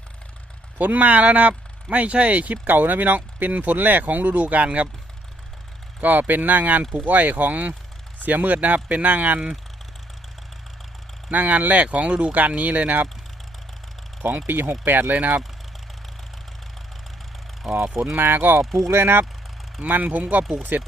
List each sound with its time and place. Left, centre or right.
0.8 s speech: right
6.0 s speech: right
11.3 s speech: right
14.3 s speech: right
17.6 s speech: centre
18.2 s speech: right
19.8 s speech: right